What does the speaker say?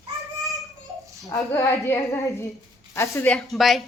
अगं आजी, अगं आजी, असू द्या, बाय.